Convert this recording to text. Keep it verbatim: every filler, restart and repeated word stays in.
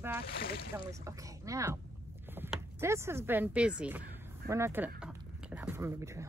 Back to the Killers. Okay, now, this has been busy. We're not gonna, oh, get out from between.